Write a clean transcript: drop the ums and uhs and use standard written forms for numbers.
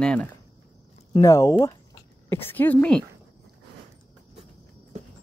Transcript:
Banana. No. Excuse me.